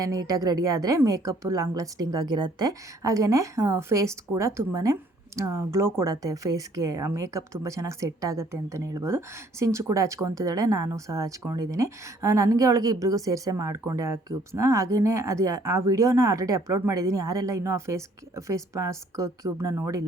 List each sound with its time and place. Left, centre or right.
0.0 s a woman's voice: right
19.5 s speech: right